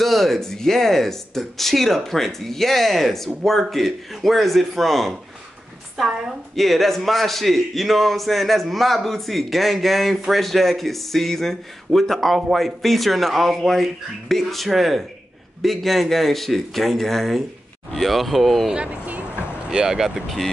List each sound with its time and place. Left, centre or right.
0.0 s a man's voice: centre
5.9 s speech: centre
6.5 s a man's voice: centre
18.9 s music: right
19.7 s speech: centre